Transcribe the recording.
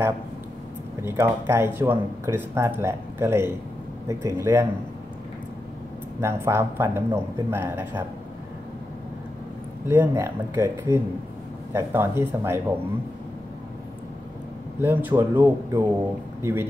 ครับ วันนี้ก็ใกล้ช่วงคริสต์มาสแหละก็เลยนึกถึงเรื่อง นางฟ้าฟันน้ำนมขึ้นมานะครับ เรื่องเนี่ยมันเกิดขึ้นจากตอนที่สมัยผม เริ่มชวนลูกดู DVD